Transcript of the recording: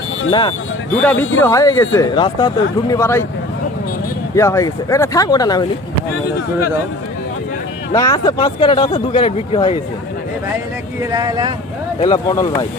না, দুটা বিক্রি হয়ে গেছে, রাস্তা তো ঢুকনি পাড়াই ইয়া হয়ে গেছে। এটা থাক, ওটা না হয়নি, না আছে 5 ক্যারেট আছে, 2 ক্যারেট বিক্রি হয়ে গেছে। এলা পটল ভাই।